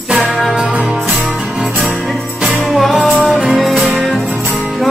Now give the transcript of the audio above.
Down. If you want it.